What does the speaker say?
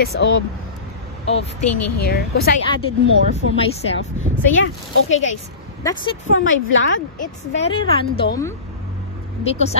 Of thingy here because I added more for myself. So yeah, okay guys, that's it for my vlog. It's very random because